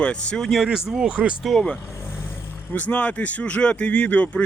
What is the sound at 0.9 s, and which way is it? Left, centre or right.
Speech, centre.